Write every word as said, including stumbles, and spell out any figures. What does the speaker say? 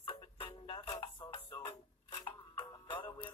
Pretend I got so so. I've got a will.